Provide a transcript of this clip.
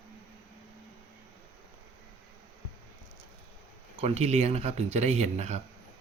คนที่เลี้ยงนะครับถึงจะได้เห็นนะครับ